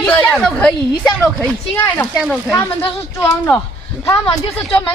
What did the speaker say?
一项都可以，一项都可以，亲爱的，一项都可以。他们都是装的，他们就是专门。